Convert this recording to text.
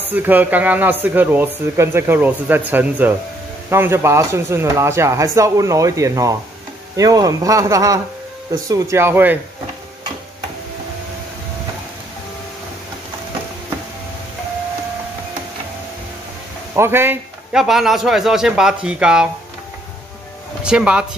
四颗，刚刚那四颗螺丝跟这颗螺丝在撑着，那我们就把它顺顺的拉下来，还是要温柔一点哦，因为我很怕它的塑胶会。OK，要把它拿出来的时候，先把它提高，先把它提。